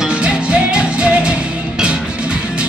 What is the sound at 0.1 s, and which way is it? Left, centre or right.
Music, right.